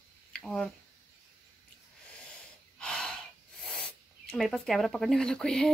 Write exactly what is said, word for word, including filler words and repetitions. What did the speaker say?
और मेरे पास कैमरा पकड़ने वाला कोई है।